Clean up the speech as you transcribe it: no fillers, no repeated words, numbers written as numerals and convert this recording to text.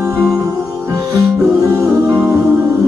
(no speech)